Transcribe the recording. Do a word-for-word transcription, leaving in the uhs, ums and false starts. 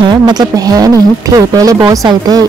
हैं, मतलब है नहीं थे, पहले बहुत सारे थे।